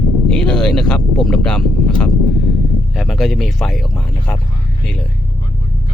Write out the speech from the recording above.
นี่เลยนะครับ ปุ่มดำๆนะครับ แล้วมันก็จะมีไฟออกมานะครับ นี่เลย